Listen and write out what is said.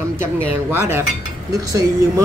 500.000 quá đẹp, nước xi như mới.